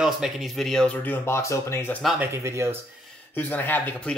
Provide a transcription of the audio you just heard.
Else making these videos or doing box openings that's not making videos who's going to have the complete